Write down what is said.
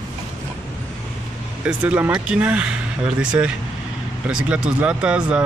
Esta es la máquina. A ver, dice: recicla tus latas, da